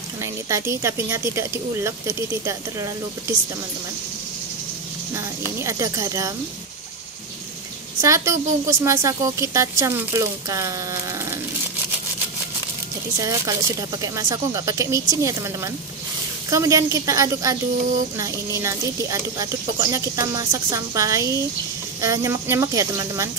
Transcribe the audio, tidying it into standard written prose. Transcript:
Karena ini tadi cabenya tidak diulek, jadi tidak terlalu pedis teman-teman. Nah, ini ada garam. Satu bungkus Masako kita cemplungkan. Jadi saya kalau sudah pakai Masako nggak pakai micin ya teman-teman. Kemudian kita aduk-aduk. Nah, ini nanti diaduk-aduk, pokoknya kita masak sampai nyemek-nyemek ya teman-teman.